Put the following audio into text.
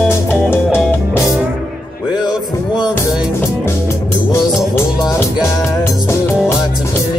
Well, for one thing, there was a whole lot of guys with lots of